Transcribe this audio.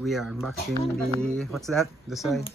We are unboxing the, what's that? The size?